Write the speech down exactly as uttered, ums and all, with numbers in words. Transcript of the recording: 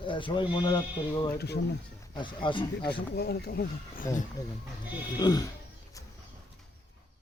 সবাই মোনাজাত করি বাবা, একটু আসুন আসুন আসুন। হ্যাঁ।